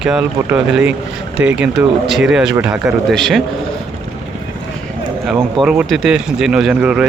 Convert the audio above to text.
পটুয়াখালী থেকে কিন্তু ছেড়ে আসবে ঢাকার উদ্দেশ্যে এবং পরবর্তীতে যে নৌযানগুলো রয়েছে।